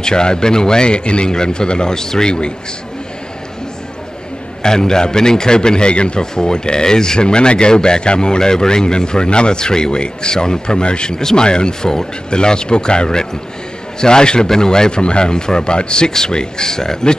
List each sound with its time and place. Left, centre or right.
0.0 s speech: left
4.6 s speech: left
6.3 s speech: left